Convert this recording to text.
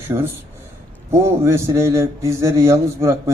Yaşıyoruz. Bu vesileyle bizleri yalnız bırakmayan